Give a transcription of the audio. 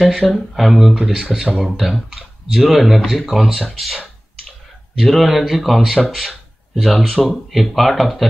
Session I am going to discuss about the zero energy concepts. Zero energy concepts is also a part of the